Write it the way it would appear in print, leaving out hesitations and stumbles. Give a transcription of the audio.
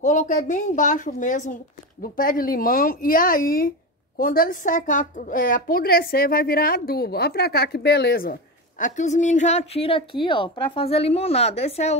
Coloquei bem embaixo mesmo do pé de limão. E aí, quando ele secar, apodrecer, vai virar adubo. Olha pra cá que beleza, ó. Aqui os meninos já tiram aqui, ó, pra fazer limonada. Esse é